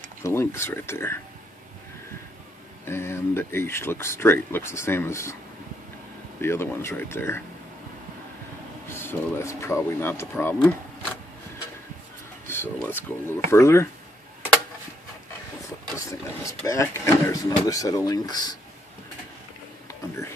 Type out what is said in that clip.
The links right there. And the H looks straight, looks the same as the other ones right there. So that's probably not the problem. So let's go a little further. Flip this thing on its back, and there's another set of links under